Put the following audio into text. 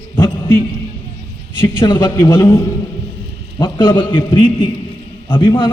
ಭಕ್ತಿ, ಶಿಕ್ಷಣದ ಬಗ್ಗೆ ಒಲವು, ಮಕ್ಕಳ ಬಗ್ಗೆ ಪ್ರೀತಿ, ಅಭಿಮಾನ.